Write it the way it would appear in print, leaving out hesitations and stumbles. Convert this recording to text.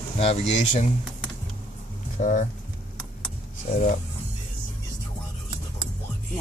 Navigation, car, set up.